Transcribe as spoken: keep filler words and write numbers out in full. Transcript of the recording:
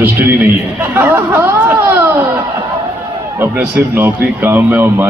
Interested ही नहीं है। अपने सिर्फ नौकरी, काम में और।